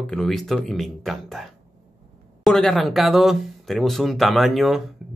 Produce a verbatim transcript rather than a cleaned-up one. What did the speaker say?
Que lo he visto y me encanta. Bueno, ya arrancado, tenemos un tamaño.